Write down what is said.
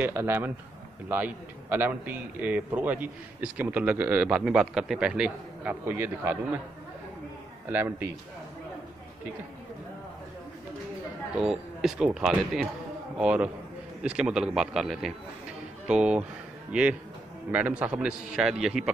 11 Lite 11T Pro है जी, इसके मतलब बाद में बात करते हैं, पहले आपको ये दिखा दूँ मैं 11T, ठीक है। तो इसको उठा लेते हैं और इसके मतलब बात कर लेते हैं। तो ये मैडम साहब ने शायद यही।